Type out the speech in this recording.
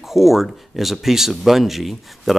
Cord is a piece of bungee that